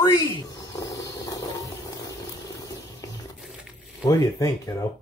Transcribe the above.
What do you think, kiddo?